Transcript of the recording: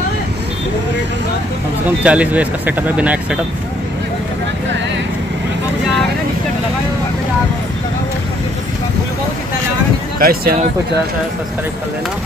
कम से कम 40 बेस का सेटअप है, विनायक setup. Guys channel को ज़्यादा से ज़्यादा सब्सक्राइब कर लेना।